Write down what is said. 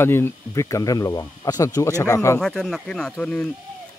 Anin brick kan rem lawang asan chu a chaka khan. Kha chuan nakinah chuanin.